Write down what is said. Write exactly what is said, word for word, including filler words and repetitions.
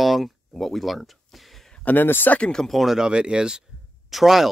And what we learned. And then the second component of it is trials.